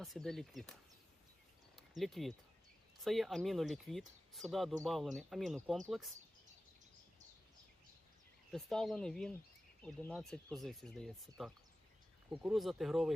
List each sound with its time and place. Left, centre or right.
0.0 s speech: centre
2.0 s speech: centre
8.4 s speech: centre